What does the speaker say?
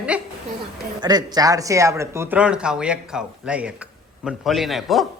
ને? અરે ચાર છે આપણે, તું ત્રણ ખાવ, એક ખાવ. લઈ એક મને ફોલી નાખ હો.